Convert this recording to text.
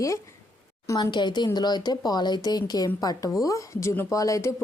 మనకైతే ఇందులో అయితే పాలు అయితే ఇంకేం పట్టవు. జున్ను పాలు అయితే.